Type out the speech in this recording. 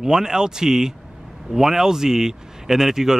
1LT, 1LZ, and then if you go